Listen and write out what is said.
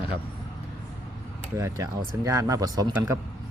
นะครับ เพื่อจะเอาสัญญาณมาผสมกันกับ